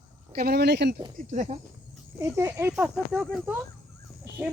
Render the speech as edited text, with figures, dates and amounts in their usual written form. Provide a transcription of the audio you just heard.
Cameraman এখান একটু দেখা, এই যে এই পাশটাতেও কিন্তু।